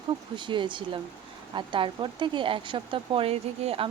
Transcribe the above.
খুব খুশি হয়েছিলাম। আর তারপর থেকে এক সপ্তাহ পরে থেকে।